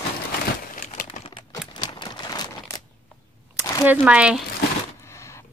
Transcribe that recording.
Here's my